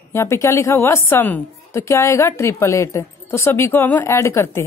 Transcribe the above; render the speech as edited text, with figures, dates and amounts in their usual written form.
यहाँ पे क्या लिखा हुआ सम, तो क्या आएगा 888। तो सभी को हम ऐड करते हैं।